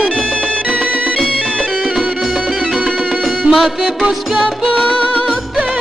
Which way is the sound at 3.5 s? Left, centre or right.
Centre.